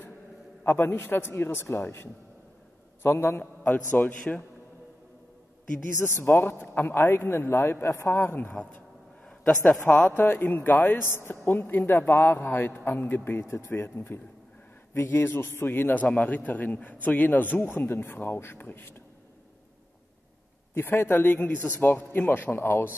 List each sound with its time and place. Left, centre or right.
0.7 s speech: left
3.6 s speech: left
6.1 s speech: left
9.2 s a sound: centre
9.8 s speech: left
20.7 s speech: left